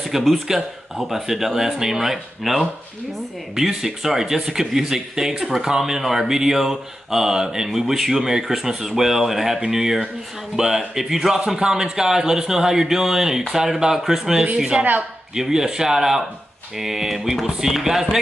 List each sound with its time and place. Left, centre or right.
0.0 s speech: centre
14.8 s a woman's voice: right
15.3 s speech: centre